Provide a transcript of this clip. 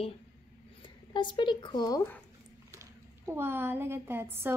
That's pretty cool. Wow, look at that. So